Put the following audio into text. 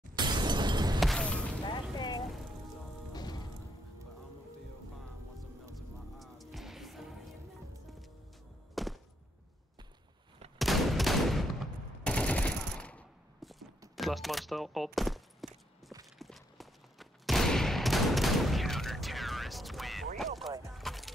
Last monster up. Real good.